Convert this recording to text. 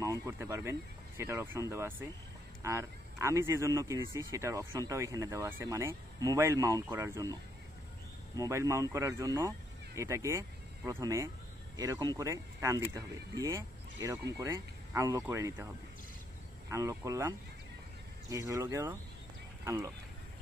Mount করতে পারবেন সেটার অপশন দেওয়া আছে। আর আমি যে জন্য কিনেছি সেটার অপশনটাও এখানে দেওয়া আছে, মানে মোবাইল মাউন্ট করার জন্য। মোবাইল মাউন্ট করার জন্য এটাকে প্রথমে এরকম করে টান দিতে হবে, দিয়ে এরকম করে আনলক করে নিতে হবে। আনলক করলাম, এই হলো গেল আনলক।